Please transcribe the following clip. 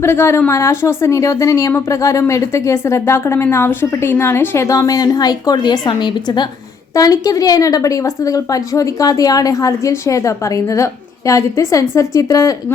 പ്രകാരവും അനാശാസ്യ നിരോധന നിയമപ്രകാരവും എടുത്ത കേസ് റദ്ദാക്കണമെന്നാവശ്യപ്പെട്ട് ഇന്നാണ് ശ്വേതാ മേനോൻ ഹൈക്കോടതിയെ സമീപിച്ചത്. തനിക്കെതിരായ നടപടി വസ്തുതകൾ പരിശോധിക്കാതെയാണ് ഹർജിയിൽ ശ്വേത പറയുന്നത്. രാജ്യത്ത് സെൻസർ ചിത്രങ്ങൾ